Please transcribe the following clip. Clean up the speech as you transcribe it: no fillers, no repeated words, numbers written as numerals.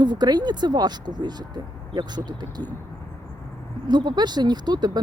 Ну, в Україні це важко вижити, якщо ти такий. Ну, по-перше, ніхто тебе